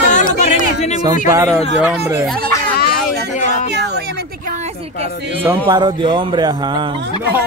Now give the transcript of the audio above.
Son paros de hombre. Obviamente que van a decir que sí. Son paros de hombre, ajá.